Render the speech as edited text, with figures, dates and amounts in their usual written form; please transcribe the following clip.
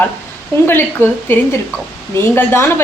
உங்களுக்கு தெரிந்திருக்கும். நீங்கள் தான்.